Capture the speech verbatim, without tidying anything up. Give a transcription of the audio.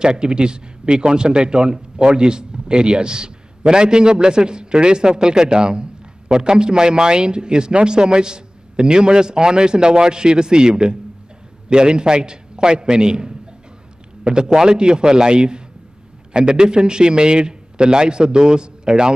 Activities, we concentrate on all these areas. When I think of Blessed Teresa of Calcutta, what comes to my mind is not so much the numerous honors and awards she received, they are in fact quite many, but the quality of her life and the difference she made to the lives of those around.